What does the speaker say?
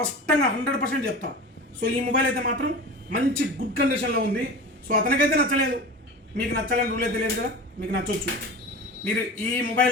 స్పష్టంగా 100% చెప్తా. సో ఈ మొబైల్ అయితే మాత్రం మంచి గుడ్ కండిషన్లో ఉంది. సో అతనికైతే నచ్చలేదు, మీకు నచ్చాలని రూల్ అయితే లేదు కదా, మీకు నచ్చొచ్చు. మీరు ఈ మొబైల్.